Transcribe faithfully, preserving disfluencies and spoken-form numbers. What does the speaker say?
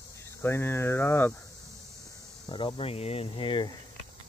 She's cleaning it up. But I'll bring you in here.